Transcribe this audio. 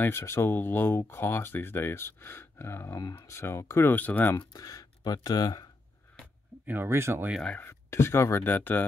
Knives are so low cost these days. So kudos to them. But you know, recently I discovered that